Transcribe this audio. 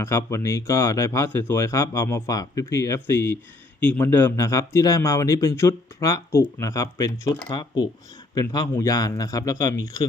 นะครับ วันนี้ก็ได้พระสวยๆครับ เอามาฝากพี่ๆ FC อีกเหมือนเดิมนะครับ ที่ได้มาวันนี้เป็นชุดพระกุนะครับ เป็นชุดพระกุ เป็นพระหูยานนะครับ แล้วก็มีเครื่อง